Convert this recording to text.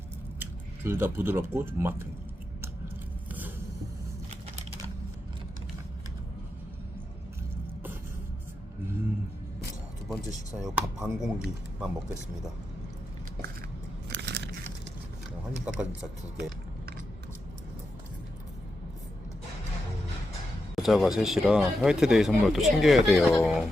둘 다 부드럽고 존맛탱. 자, 두 번째 식사 요 밥 반 공기만 먹겠습니다. 한입 닭가슴살 2개. 여자가 셋이라 화이트데이 선물 또 챙겨야 돼요.